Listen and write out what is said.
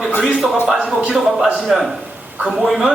그리스도가 빠지고 기도가 빠지면 그 모임은